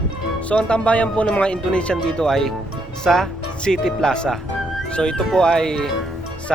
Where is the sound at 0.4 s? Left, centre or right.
Left.